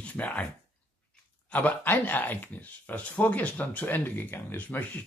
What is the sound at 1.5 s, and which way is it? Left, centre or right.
Speech, left.